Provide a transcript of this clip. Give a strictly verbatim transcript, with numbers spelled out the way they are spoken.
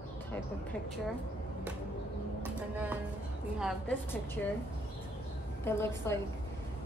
Type of picture. And then we have this picture that looks like.